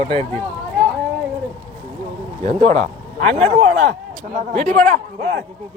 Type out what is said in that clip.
എന്തുവാടാ? അങ്ങോട്ട് പോടാ. വീട്ടിൽ പോടാ.